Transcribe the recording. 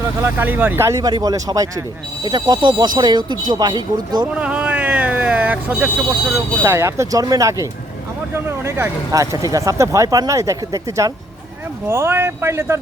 কালীবাড়ি। কালীবাড়ি বলে সবাই চিনে। এটা কত বছরের ঐতিহ্যবাহী গরুর দৌড়? মনে হয় 100-150 বছরের উপরে। তাই আপনার জন্মের আগে? আমার জন্মের অনেক আগে। আচ্ছা ঠিক আছে, আপনি ভয় পান না দেখতে যান? হ্যাঁ, ভয় পাইলে তার।